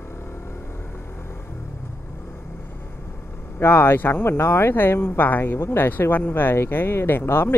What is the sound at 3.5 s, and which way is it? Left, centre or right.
Speech, left.